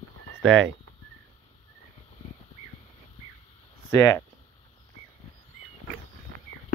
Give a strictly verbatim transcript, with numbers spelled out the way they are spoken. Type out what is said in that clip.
Stay. Sit.